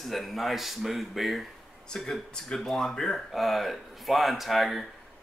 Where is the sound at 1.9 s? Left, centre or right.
Centre.